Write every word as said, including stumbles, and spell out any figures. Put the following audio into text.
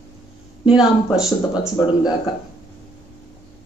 నీ నామం పరిశుద్ధపరచబడును గాక.